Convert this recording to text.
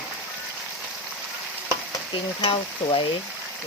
กินข้าวสวย